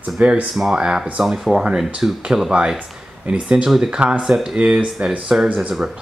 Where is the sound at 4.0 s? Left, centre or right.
Right.